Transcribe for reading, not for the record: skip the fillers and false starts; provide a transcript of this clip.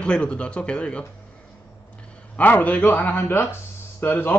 Played with the Ducks. Okay, there you go. All right, well, there you go. Anaheim Ducks. That is